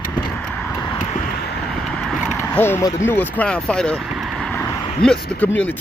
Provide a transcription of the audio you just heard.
Home of the newest crime fighter, Mr. Community.